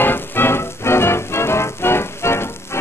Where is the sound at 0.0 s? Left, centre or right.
Left.